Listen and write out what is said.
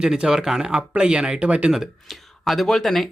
ജനിച്ചവർക്കാണ് apply ചെയ്യാനായിട്ട് പറ്റുന്നത്. അതുപോലെ തന്നെ.